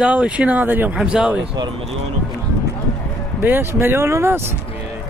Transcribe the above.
حمزاوي شنو هذا اليوم حمزاوي؟ صار 1,500,000. بيش؟ 1.5 مليون؟